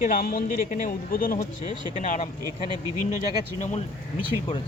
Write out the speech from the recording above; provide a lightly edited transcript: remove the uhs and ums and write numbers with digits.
রাম মন্দির এখানে উদ্বোধন হচ্ছে, সেখানে এখানে বিভিন্ন জায়গায় তৃণমূল মিছিল করেছে।